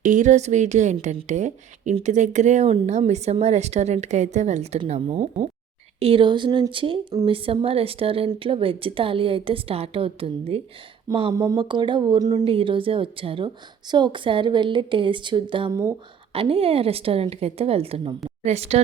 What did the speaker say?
ఈరోజు వీడియో ఏంటంటే ఇంటి దగ్గరే ఉన్న మిస్సమ్మ రెస్టారెంట్కి అయితే వెళ్తున్నాము. ఈ రోజు నుంచి మిస్సమ్మ రెస్టారెంట్లో వెజ్ థాలీ అయితే స్టార్ట్ అవుతుంది. మా అమ్మమ్మ కూడా ఊరు నుండి ఈరోజే వచ్చారు. సో ఒకసారి వెళ్ళి టేస్ట్ చూద్దాము అని రెస్టారెంట్కి అయితే వెళ్తున్నాము.